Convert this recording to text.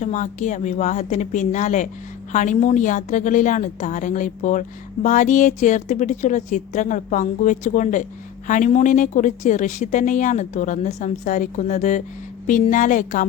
ആഘോഷമാക്കിയ വിവാഹത്തിന് പിന്നാലെ ഹണിമൂൺ യാത്രകളിലാണ് താരങ്ങളിപ്പോൾ. ഭാര്യയെ ചേർത്ത് പിടിച്ചുള്ള ചിത്രങ്ങൾ പങ്കുവെച്ചുകൊണ്ട് ഹണിമൂണിനെ കുറിച്ച് ഋഷി തന്നെയാണ് തുറന്ന് സംസാരിക്കുന്നത്. പിന്നാലെ.